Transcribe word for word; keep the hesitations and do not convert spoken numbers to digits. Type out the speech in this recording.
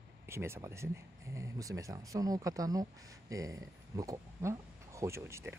姫様ですね、えー、娘さん、その方の、えー、婿が北条氏照。